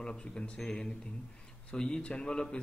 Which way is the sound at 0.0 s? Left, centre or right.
Centre.